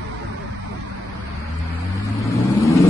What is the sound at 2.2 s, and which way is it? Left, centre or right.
Vehicle, centre.